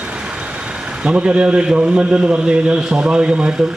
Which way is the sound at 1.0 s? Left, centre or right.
Right.